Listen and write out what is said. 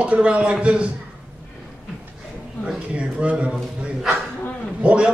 Walking around like this. I can't run, I don't think. All the